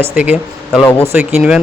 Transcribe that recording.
থেকে, তাহলে অবশ্যই কিনবেন।